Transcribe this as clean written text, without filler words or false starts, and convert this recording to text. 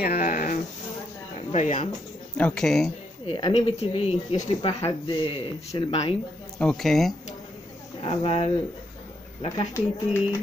בים. אוקיי. אני בטבעי, יש לי פחד של מים. אוקיי. אבל לקחתי איתי.